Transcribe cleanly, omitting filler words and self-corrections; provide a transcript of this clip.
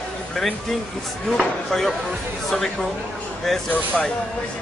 Implementing its new fireproof Soveco VS05.